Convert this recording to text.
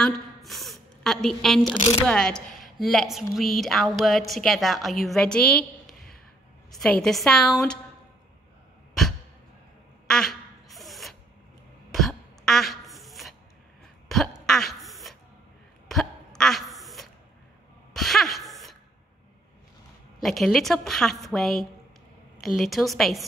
Th at the end of the word. Let's read our word together. Are you ready? Say the sound. P, A, th, P, A, th, P, A, th, P, A, th, path. Like a little pathway, a little space.